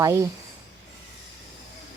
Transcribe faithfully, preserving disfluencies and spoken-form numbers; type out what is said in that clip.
Ahí.